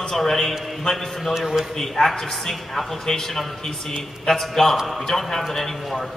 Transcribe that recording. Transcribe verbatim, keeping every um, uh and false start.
Already, you might be familiar with the ActiveSync application on the P C. That's gone. We don't have that anymore.